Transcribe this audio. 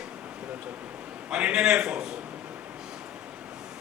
మన Indian air force.